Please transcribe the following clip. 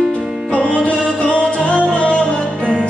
두고두고 담아왔던.